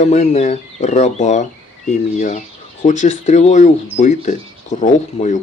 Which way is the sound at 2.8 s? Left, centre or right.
Left.